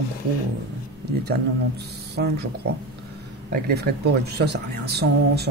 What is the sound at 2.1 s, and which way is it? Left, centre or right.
Speech, right.